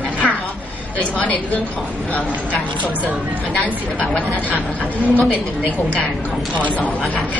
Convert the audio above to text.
นะคะก็โดยเฉพาะในเรื่องของ การส่งเสริมทางด้านศิลปวัฒนธรรมนะคะก็เป็นหนึ่งในโครงการของทสค่ะ.